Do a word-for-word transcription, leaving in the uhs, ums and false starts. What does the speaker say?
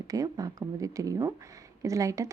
இருக்குது, பார்க்கும்போதே தெரியும். இது லைட்டாக.